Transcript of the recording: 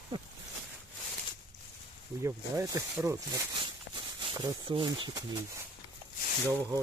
Уявляєте розмір? Красунчик мій. Довго.